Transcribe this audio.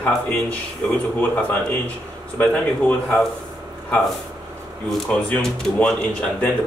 Half inch, you're going to hold half an inch. So by the time you hold half, you will consume the 1 inch and then the